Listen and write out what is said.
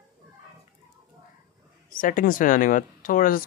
Settings में जाने के बाद थोड़ा सा।